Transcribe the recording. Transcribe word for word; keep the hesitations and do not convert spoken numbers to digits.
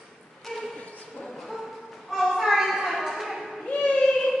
Oh, sorry, that's fine. Come here. Yee.